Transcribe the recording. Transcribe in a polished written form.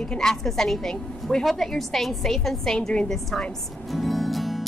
You can ask us anything. We hope that you're staying safe and sane during these times.